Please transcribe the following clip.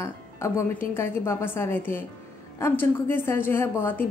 और वोमिटिंग करके वापस आ रहे थे। अब जंगकुक के सर जो है बहुत ही।